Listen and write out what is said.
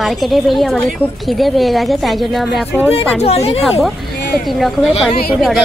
মার্কেটে বেরিয়ে আমাদের খুব খিদে পেয়ে গেছে, তাই জন্য আমরা এখন পানিপুরি খাবো। তো 3 রকমের পানিপুরি অর্ডার।